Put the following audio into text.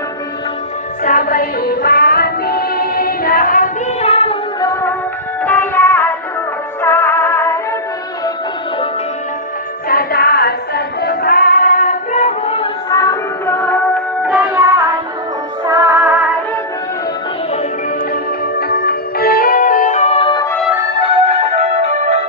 सबैमा मेल अघि आउँदो दयालु शारदे देवी। सदा सद्भाव रहोस् हाम्रो दयालु शारदे देवी।